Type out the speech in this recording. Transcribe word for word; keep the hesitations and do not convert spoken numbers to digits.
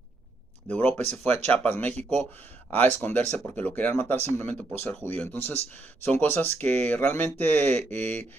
De Europa y se fue a Chiapas, México, a esconderse porque lo querían matar simplemente por ser judío. Entonces, son cosas que realmente eh,